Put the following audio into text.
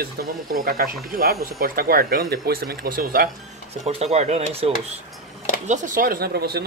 Então vamos colocar a caixinha aqui de lado. Você pode estar guardando depois também que você usar. Você pode estar guardando aí os acessórios, né? Pra você.